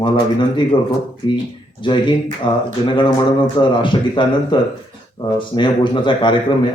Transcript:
तुम्हाला विनंती करतो की जय हिंद, जनगणमननंतर, राष्ट्रगीतानंतर स्नेहभोजनाचा कार्यक्रम आहे.